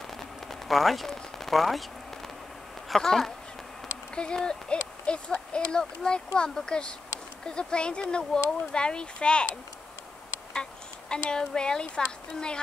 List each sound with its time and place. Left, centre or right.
0.5 s speech: centre
2.9 s speech: centre
10.5 s speech: centre